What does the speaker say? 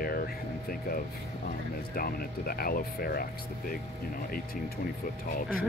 And think of as dominant to the Aloe ferox, the big, you know, 18, 20 foot tall tree.